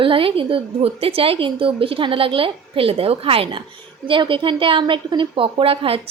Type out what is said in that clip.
লাগে, কিন্তু ধরতে চায়, কিন্তু বেশি ঠান্ডা লাগলে ফেলে দেয়, ও খায় না। যাই হোক, এখানটায় আমরা একটুখানি পকোড়া খাচ্ছি।